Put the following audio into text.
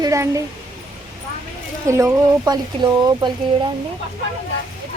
చూడండి, లోపలికి లోపలికి చూడండి.